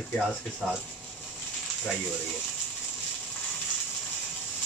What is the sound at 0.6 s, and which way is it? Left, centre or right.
Speech, centre.